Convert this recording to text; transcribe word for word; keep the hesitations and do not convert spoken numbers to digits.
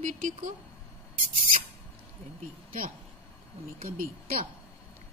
बेटी को। बेटा, मम्मी का बेटा।